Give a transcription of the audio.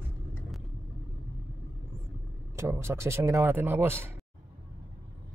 So success yung ginawa natin mga boss.